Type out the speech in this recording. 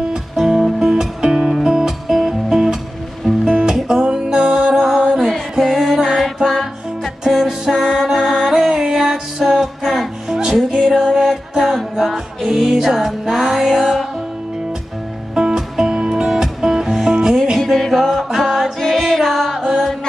비 오는 날 어느 그날 밤 같은 우산 아래 약속한 주기로 했던 거 잊었나요? 힘이 들고 어지러운.